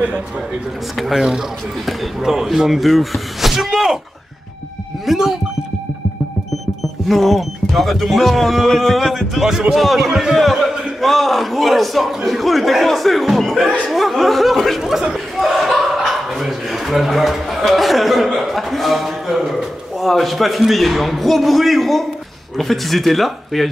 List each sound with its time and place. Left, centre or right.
0.9 s speech: centre
5.0 s speech: centre
7.1 s speech: centre
9.5 s speech: centre
9.8 s a man's voice: centre
14.8 s speech: centre
15.3 s chuckle: centre
22.6 s speech: centre